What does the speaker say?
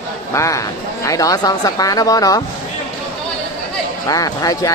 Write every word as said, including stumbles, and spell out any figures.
បាទ អាយដល់សងសឹកបានណាបងណោះ។ បាទ ប្រហែលជា